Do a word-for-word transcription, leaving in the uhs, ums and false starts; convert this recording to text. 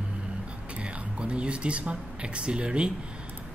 Okay, I'm gonna use this one, auxiliary.